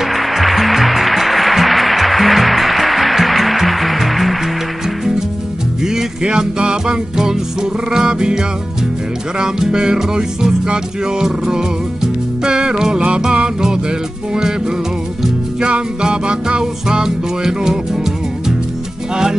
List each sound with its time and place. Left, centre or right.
0.0 s music: centre
5.8 s music: centre
15.6 s music: right